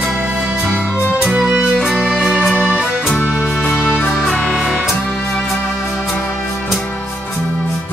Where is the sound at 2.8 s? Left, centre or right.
Centre.